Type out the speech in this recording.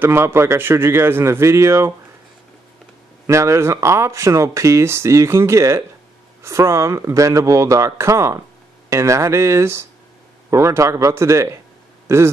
Them up like I showed you guys in the video. Now there's an optional piece that you can get from Bendabowl.com, and that is what we're going to talk about today. This is